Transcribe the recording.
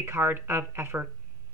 Card of effort.